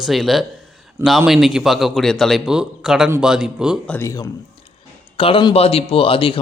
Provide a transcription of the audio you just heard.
வரிசையில் நாம் இன்றைக்கி பார்க்கக்கூடிய தலைப்பு கடன் பாதிப்பு அதிகம். கடன் பாதிப்பு அதிகம்.